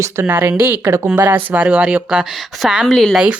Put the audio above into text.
చూపిస్తున్నారండి. ఇక్కడ కుంభరాశి వారు వారి యొక్క ఫ్యామిలీ లైఫ్.